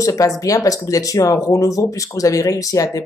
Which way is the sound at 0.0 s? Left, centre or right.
Left.